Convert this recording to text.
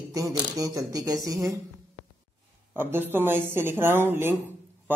देखते हैं चलती कैसी है। अब दोस्तों मैं इससे लिख रहा हूँ लिंक।